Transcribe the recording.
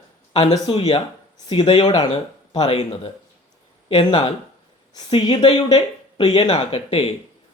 അനസൂയ സീതയോടാണ് പറയുന്നത്. എന്നാൽ സീതയുടെ പ്രിയനാകട്ടെ.